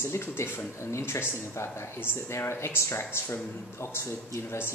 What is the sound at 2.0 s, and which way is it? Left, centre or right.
A man's voice, left.